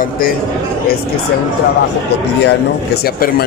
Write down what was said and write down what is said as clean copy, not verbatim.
Es que sea un trabajo cotidiano, que sea permanente.